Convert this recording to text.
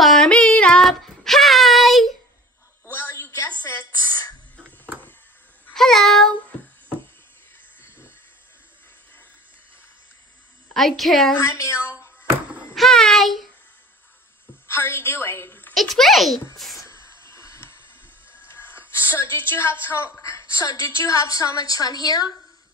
Climbing up. Hi. Well, you guess it. Hello. I can. Hi, Meal. Hi. How are you doing? It's great. So did you have so much fun here?